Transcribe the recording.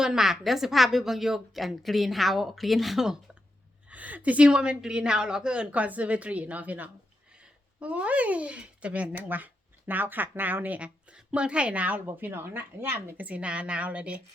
ส่วนมากเดี๋ยวสิพาไปเบิ่งอยู่อัน greenhouse greenhouse ที่จริงว่ามัน greenhouse หรอกก็เอิ้น conservatory เนาะพี่น้อง โอ้ย จะแม่นนังวะหนาวคักหนาวเนี่ยเมืองไทยหนาวหรือบ่พี่น้องนะยามนี่ก็สิหน้าหนาวแล้วเด้